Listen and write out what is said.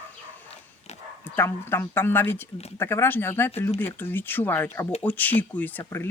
Там навіть таке враження, знаєте, люди як то відчувають або очікується приліт.